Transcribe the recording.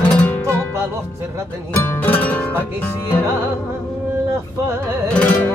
Pa' los terratenientes, pa' que hicieran la faena.